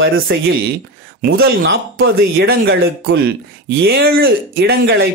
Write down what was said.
வரிசையில் முதல் 40 இடங்களுக்குள் 7 இடங்களை.